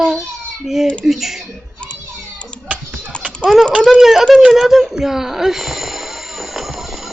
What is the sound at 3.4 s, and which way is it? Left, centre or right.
Speech, centre.